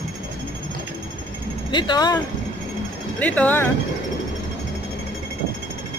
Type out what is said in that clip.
Lito ah. Lito ah.